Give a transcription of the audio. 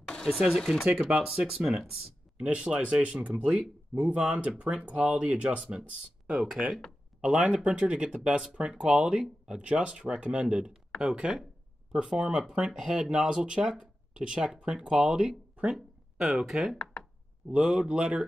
It says it can take about 6 minutes. Initialization complete. Move on to print quality adjustments. Okay. Align the printer to get the best print quality. Adjust recommended. Okay. Perform a print head nozzle check to check print quality. Print. Okay. Load letter